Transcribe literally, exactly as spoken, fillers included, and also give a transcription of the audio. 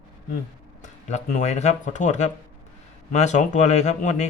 อืม หลักหน่วยนะครับ ขอโทษครับ มาสองตัวเลยครับงวดนี้